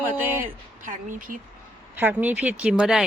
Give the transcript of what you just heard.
ว่าแต่ผักมีพิษ ผักมีพิษกินบ่ได้